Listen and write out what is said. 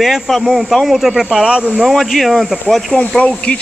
Montar um motor preparado não adianta, pode comprar o kit.